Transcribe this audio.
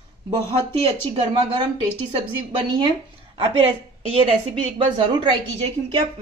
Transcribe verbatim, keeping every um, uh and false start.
बहुत ही अच्छी गर्मा गर्म टेस्टी सब्जी बनी है। आप ये रेसिपी एक बार ज़रूर ट्राई कीजिए, क्योंकि आप।